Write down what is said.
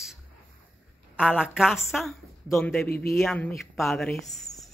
A la casa donde vivían mis padres.